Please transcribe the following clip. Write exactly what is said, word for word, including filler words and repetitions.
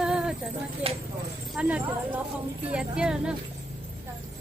Cho nó chị anh nó cho lo không tiền chứ nữa.